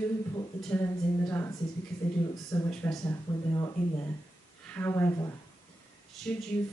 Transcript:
Put the turns in the dances because they do look so much better when they are in there. However, should you